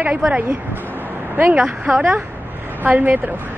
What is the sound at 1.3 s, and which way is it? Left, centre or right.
A woman's voice, right.